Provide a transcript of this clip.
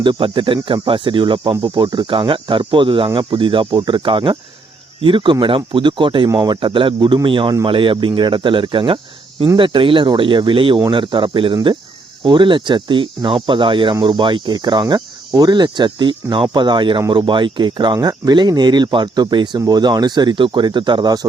10 ton capacity உள்ள pump போட்டிருக்காங்க. தற்போது தாங்க புதிதாக போட்டிருக்காங்க. இருக்கும் இடம் புதுக்கோட்டை மாவட்டத்தில் குடுமியான் மலை அப்படிங்கிற இடத்துல இருக்காங்க. இந்த ட்ரெய்லருடைய விலை ஓனர் தரப்பிலிருந்து 1,40,000 ரூபாய் கேட்குறாங்க. 1,40,000 ரூபாய் கேட்குறாங்க. விலை நேரில் பார்த்து பேசும்போது அனுசரித்து குறைத்து தரதா.